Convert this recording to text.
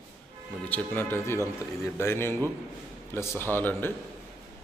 మీకు చెప్పినట్టయితే ఇదంతా ఇది dining plus hall అండి.